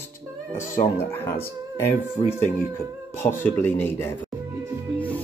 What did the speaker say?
A song that has everything you could possibly need ever.